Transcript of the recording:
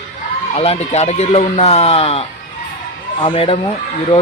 అలాంటి కేటగిరీలో ఉన్న ఆ మేడము ఈరోజు.